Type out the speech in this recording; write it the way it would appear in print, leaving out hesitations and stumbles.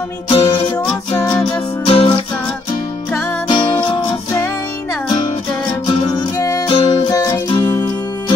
道を探すのさ。可能性なんて無限大。